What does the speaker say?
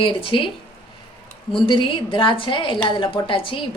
ஆயிடுச்சு. முந்திரி திராட்சை எல்லாம் அதில் போட்டாச்சு. இப்போ.